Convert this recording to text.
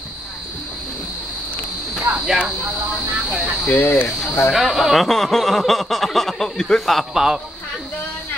ยัง โอเคไป เอา ยุ้ยเปล่าเปล่า ทางเดิน